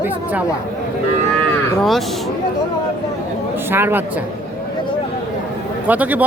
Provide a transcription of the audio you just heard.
চাওয়া ক্রস ষাঁড় বাচ্চা। কত কি?